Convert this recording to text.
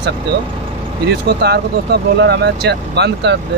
सकते हो। फिर इसको तार को दोस्तों रोलर हमें बंद कर।